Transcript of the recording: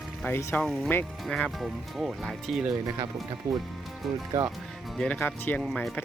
ไปช่องเม็กนะครับผมโอ้หลายที่เลยนะครับผมถ้าพูดก็เยอะนะครับเชียงใหม่พั